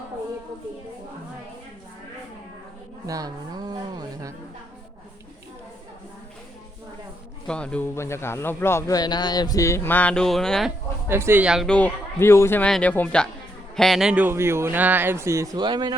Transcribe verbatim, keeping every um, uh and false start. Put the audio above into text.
ได้ไหมเนาะนะฮะ ก็ดูบรรยากาศรอบๆด้วยนะ FC มาดูนะ FC อยากดูวิวใช่ไหมเดี๋ยวผมจะแพนให้ดูวิวนะฮะ FC สวยไหมเนาะ